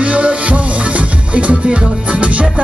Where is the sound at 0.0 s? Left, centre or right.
Right.